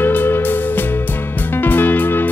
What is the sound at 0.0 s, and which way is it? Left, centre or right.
Music, left.